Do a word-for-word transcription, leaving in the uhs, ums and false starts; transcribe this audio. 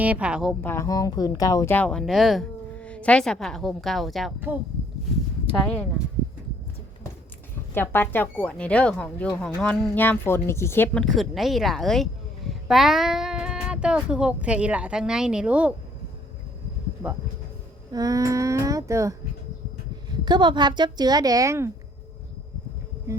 ผ้าห่มผ้าห้องผืนเก่าเจ้าอันเด้อ ใช้สะผ้าห่มเก่าเจ้า ใช้เลยนะ เจ้าปัดเจ้ากวดนี่เด้อห้องอยู่ห้องนอนยามฝนนี่ขี้เข็บมันขึ้นได้อีหล่ะเอ้ย ป้า โตคือหกแท้อีหล่ะทางในนี่ลูก บ่ อ้าโต คือบ่พับจับเจือแดง